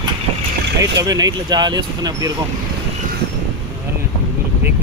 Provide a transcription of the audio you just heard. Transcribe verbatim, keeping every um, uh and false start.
நைட்டில் அப்படியே நைட்டில் ஜாலியாக சுற்றினா எப்படி இருக்கும் பாருங்க. இது ஒரு.